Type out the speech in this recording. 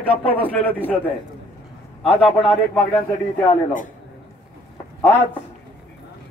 गप्प बसलेलं दिसत आहे. आज आपण अनेक मागण्यांसाठी इथे आलेलो आहोत. आज.